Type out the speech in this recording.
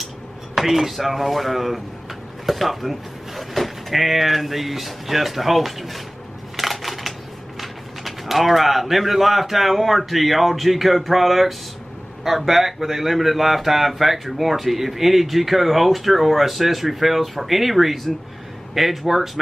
piece, I don't know what, something, and these just the holster. All right, limited lifetime warranty. All G-Code products are back with a limited lifetime factory warranty. If any G-Code holster or accessory fails for any reason, Edgeworx